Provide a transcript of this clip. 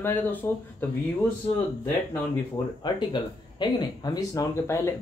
मेरे दोस्तों, तो we use that noun before article, है कि नहीं? हम इस नाउन के पहले।